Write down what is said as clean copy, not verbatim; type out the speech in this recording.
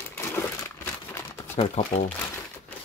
It's got a couple.